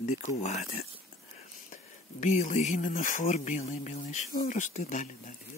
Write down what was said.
Дикувати. Білий гіменофор, білий, білий. Що рости далі, далі.